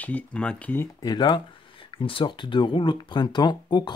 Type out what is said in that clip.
Hashimaki. Et là, une sorte de rouleau de printemps aux